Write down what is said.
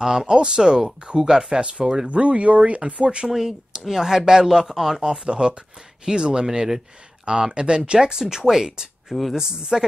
Also, who got fast forwarded? Ryu Yori, unfortunately, had bad luck on Off the Hook. He's eliminated. And then Jackson Choate, who this is the second